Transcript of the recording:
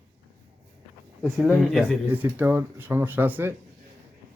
AC লাইনটা, এসিটাও সমস্যা আছে।